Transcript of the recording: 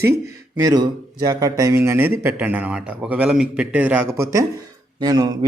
మీరు jacquard timing అనేది పెట్టండి అనమాట. ఒకవేళ మీకు పెట్టేది రాకపోతే నేను.